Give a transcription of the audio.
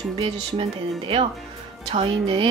준비해 주시면 되는데요. 저희는